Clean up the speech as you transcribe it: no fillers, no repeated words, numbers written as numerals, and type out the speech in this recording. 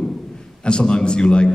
And sometimes you like.